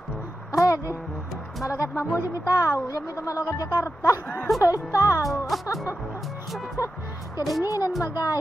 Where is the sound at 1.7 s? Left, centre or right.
Left.